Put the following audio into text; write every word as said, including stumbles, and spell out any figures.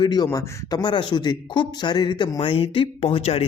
વિડીયોમાં તમારા સુધી ખૂબ સારી રીતે માહિતી પહોંચાડી.